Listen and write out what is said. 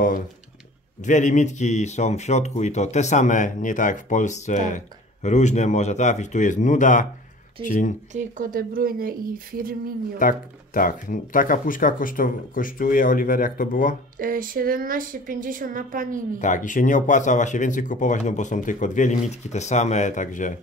Dwie limitki są w środku i to te same, nie tak jak w Polsce. Tak. Różne można trafić. Tu jest nuda. Czyli tylko De Bruyne i Firmino. Tak, tak. Taka puszka kosztuje, Oliver, jak to było? 17,50 na Panini. Tak, i się nie opłaca właśnie więcej kupować, no bo są tylko dwie limitki te same, także.